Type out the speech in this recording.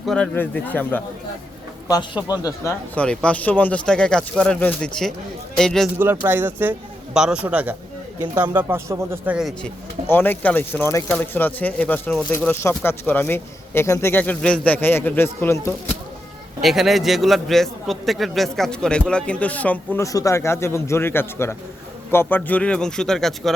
করা ড্রেস দিচ্ছি আমরা 550 না, সরি 550 টাকায় কাজ করা ড্রেস দিচ্ছি। এই ড্রেসগুলোর প্রাইস আছে 1200 টাকা, কিন্তু আমরা 550 টাকায় দিচ্ছি। অনেক কালেকশন, অনেক কালেকশন আছে এই পাঁচটার মধ্যে, এগুলো সব কাজ করা। আমি এখান থেকে একটা ড্রেস দেখাই, একটা ড্রেস খুলেন তো। এখানে যেগুলো ড্রেস, প্রত্যেকটা ড্রেস কাজ করে, এগুলো কিন্তু সম্পূর্ণ সুতার কাজ এবং জরির কাজ করা, কপার জরির এবং সুতার কাজ করা।